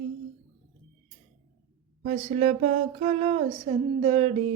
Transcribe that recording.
పశుల పాకలో సందడి.